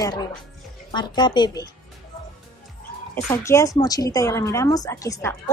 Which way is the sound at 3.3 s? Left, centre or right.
Centre.